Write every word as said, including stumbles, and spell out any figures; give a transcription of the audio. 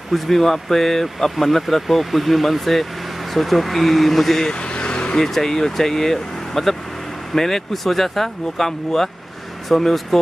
कुछ भी वहाँ पे आप मन्नत रखो, कुछ भी मन से सोचो कि मुझे ये चाहिए वो चाहिए, मतलब मैंने कुछ सोचा था वो काम हुआ, सो मैं उसको।